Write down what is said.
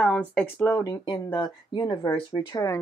Exploding in the universe return.